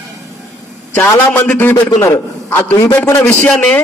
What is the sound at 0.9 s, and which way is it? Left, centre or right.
A man's voice, left.